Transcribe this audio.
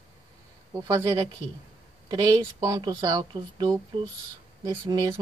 Vou fazer aqui 3 pontos altos duplos nesse mesmo.